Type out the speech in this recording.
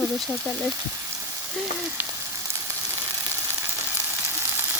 হবে সকালে।